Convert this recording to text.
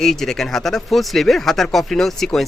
এই যে দেখেন হাতাটা ফুল স্লিভের, হাতার কফলিনও সিকোয়েন্স।